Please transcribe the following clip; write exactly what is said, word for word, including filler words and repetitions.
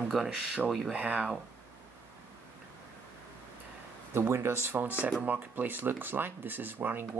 I'm gonna show you how the Windows Phone seven Marketplace looks like. This is running.